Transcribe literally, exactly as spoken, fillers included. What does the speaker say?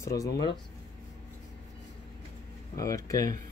Nuestros números. A ver qué.